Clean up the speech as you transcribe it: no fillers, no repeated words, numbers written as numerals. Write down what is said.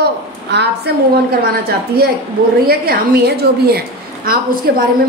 आपसे move on करवाना चाहती है, बोल रही है कि हम ही हैं जो भी हैं, आप उसके बारे में।